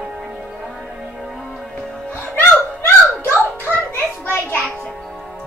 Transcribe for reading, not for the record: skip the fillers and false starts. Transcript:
I need to run, I need to run. No, no, don't come this way, Jackson.